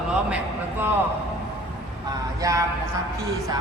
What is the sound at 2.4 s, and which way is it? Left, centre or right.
Speech, centre.